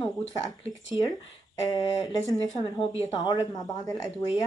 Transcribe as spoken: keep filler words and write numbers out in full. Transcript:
موجود في أكل كتير. آه لازم نفهم ان هو بيتعارض مع بعض الأدوية.